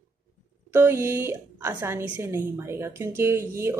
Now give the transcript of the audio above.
तो ये आसानी से नहीं मरेगा, क्योंकि ये।